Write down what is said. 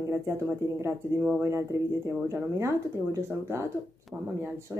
Ringraziato, ma ti ringrazio di nuovo in altri video, ti avevo già nominato, ti avevo già salutato. Mamma mia, il sole.